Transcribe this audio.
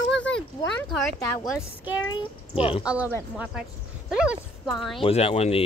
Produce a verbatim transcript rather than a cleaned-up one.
There was like one part that was scary. Well, Yeah. a little bit more parts, but it was fine. Was that when the